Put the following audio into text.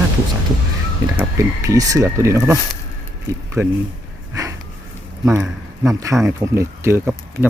ธุสาธุนี่นะครับ เป็นผีเสื้อตัวนี้นะครับเนาะ ที่เพิ่น มานำทางให้ผมเนี่ยเจอกับ